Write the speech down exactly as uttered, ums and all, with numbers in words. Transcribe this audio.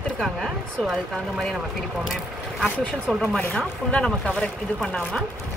கொடுத்துருக்காங்க. ஸோ அதுக்கு தகுந்த மாதிரி நம்ம பிரிப்போமே. ஆஸ் யூஷுவல் சொல்கிற மாதிரி தான், ஃபுல்லாக நம்ம கவரை இது பண்ணாமல்.